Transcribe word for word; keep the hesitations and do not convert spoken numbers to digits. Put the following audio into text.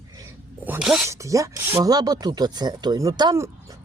От, бачите, я могла б отут оце той. Ну там.